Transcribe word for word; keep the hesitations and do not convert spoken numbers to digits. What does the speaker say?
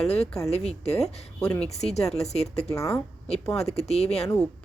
அளவு கழுவிட்டு ஒரு மிக்சி ஜாரில் சேர்த்துக்கலாம். இப்போ அதுக்கு தேவையான உப்பு.